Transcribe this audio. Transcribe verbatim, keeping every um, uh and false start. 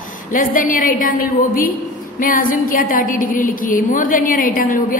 Less than a right angle O B मैं assume किया thirty degree लिखी है। More than a right angle O B.